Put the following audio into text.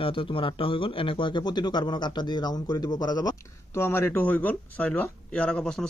ইয়াতে তোমাৰ আঠটা হৈ গ'ল। এনেকুৱাকৈ প্ৰতিটো কাৰ্বনক আঠটা দি ৰাউণ্ড কৰি দিব পৰা যাব। তো আমাৰ এইটো হৈ গ'ল, চাই লোৱা। ইয়াৰ আগৰ প্ৰশ্ন।